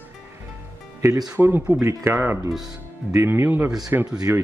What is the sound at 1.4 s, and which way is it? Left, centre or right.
Speech, centre.